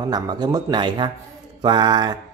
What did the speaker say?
Nó nằm ở cái mức này ha. Và.